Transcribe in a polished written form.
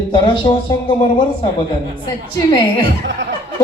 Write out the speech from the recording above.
तराशवा संग मरमर सा बदन। सच्ची में।